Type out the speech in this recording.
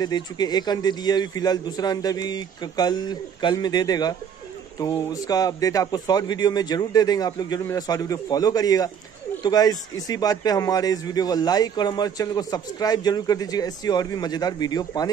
दे चुके, एक अंडे दिए अभी फिलहाल, दूसरा अंडा भी कल में दे देगा। तो उसका अपडेट आपको शॉर्ट वीडियो में जरूर दे देंगे, आप लोग जरूर मेरा short video follow करिएगा। तो गाइस इसी बात पे हमारे इस वीडियो को लाइक और हमारे चैनल को सब्सक्राइब जरूर कर दीजिएगा ऐसी और भी मज़ेदार वीडियो पाने।